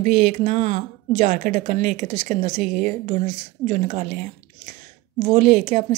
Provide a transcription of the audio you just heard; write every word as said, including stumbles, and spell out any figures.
भी एक ना जार का ढक्कन लेके तो इसके अंदर से ये डोनट्स जो निकाले हैं वो लेके आपने।